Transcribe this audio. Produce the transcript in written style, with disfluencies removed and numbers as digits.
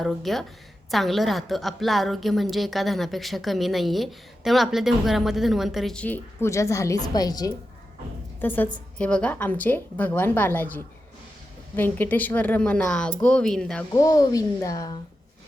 आरोग्य चांगलं राहतं. आपलं आरोग्य म्हणजे एका धनापेक्षा कमी नाही आहे. त्यामुळे आपल्या देवघरामध्ये धन्वंतरीची पूजा झालीच पाहिजे. तसंच हे बघा आमचे भगवान बालाजी, व्यंकटेश्वर रमणा गोविंदा गोविंदा.